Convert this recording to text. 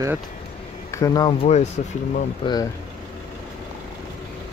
Că n-am voie să filmăm pe.